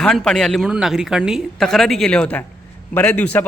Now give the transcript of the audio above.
घाण पाणी आले म्हणून नागरिकांनी तक्रारी केल्या होत्या बऱ्याच दिवसा.